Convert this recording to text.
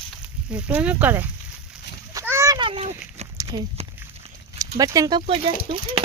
તું શું કરે? બર્તન કપવા જાસ તું?